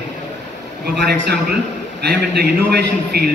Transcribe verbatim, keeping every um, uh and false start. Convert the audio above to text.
இப்போ for example, I am in the innovation field.